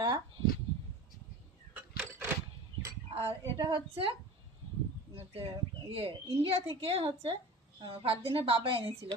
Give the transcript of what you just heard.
আর এটা হচ্ছে ইন্ডিয়া থেকে হচ্ছে ফারদিনের বাবা এনেছিল।